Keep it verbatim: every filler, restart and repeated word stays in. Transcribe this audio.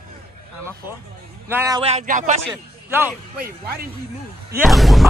Alright, my fault. No, no, wait, I got a question. Wait, Yo. Wait, wait, why didn't he move? Yeah.